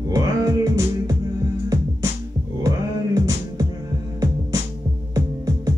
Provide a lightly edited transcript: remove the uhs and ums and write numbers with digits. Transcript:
Why do we cry? Why do we cry?